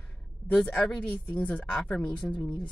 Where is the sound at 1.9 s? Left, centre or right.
Centre.